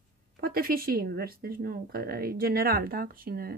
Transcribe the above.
Poate fi și invers, deci nu, că e general, da? Cine.